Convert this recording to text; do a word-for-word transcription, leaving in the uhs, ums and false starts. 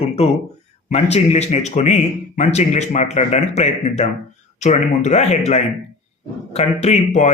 ఉంటూ మంచి ఇంగ్లీష్ నేర్చుకొని మంచి ఇంగ్లీష్ మాట్లాడడానికి ప్రయత్నిద్దాం. చూడండి, ముందుగా headline, country boy.